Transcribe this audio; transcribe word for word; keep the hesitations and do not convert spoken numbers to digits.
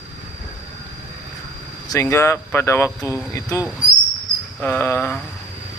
Sehingga pada waktu itu uh,